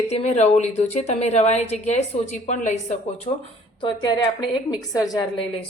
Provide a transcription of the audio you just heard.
તે મેં રવો લીધો છે. તમે રવાની જગ્યાએ સોજી પણ લઈ શકો છો. તો અત્યારે આપણે એક મિક્સર જાર લઈ લઈશું.